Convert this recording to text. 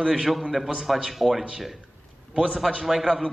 De joc unde poți să faci orice. Poți să faci în Minecraft.